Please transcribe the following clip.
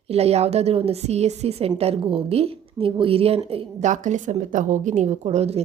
ಇಲ್ಲ ಯಾವುದಾದ್ರೂ ಒಂದು CSC ಸೆಂಟರ್ಗೆ ಹೋಗಿ ನೀವು ಹಿರಿಯ ದಾಖಲೆ ಸಮೇತ ಹೋಗಿ ನೀವು ಕೊಡೋದ್ರಿಂದ.